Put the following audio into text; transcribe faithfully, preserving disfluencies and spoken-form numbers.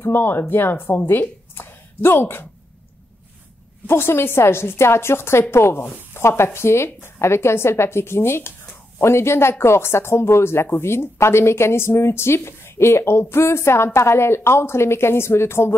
Bien fondé. Donc, pour ce message, littérature très pauvre, trois papiers, avec un seul papier clinique, on est bien d'accord, ça thrombose la Covid par des mécanismes multiples et on peut faire un parallèle entre les mécanismes de thrombose.